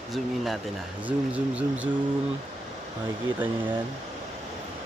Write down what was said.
Zoom in natin ah. Zoom, zoom, zoom, zoom. Makikita niyo yan.